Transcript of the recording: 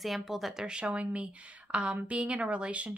Example that they're showing me, being in a relationship.